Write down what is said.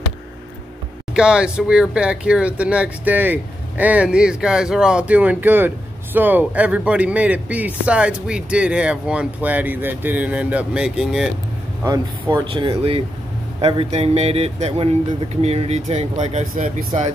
Guys, so we are back here at the next day, and these guys are all doing good. So everybody made it. Besides, we did have one platy that didn't end up making it, unfortunately. Everything made it that went into the community tank, like I said, besides.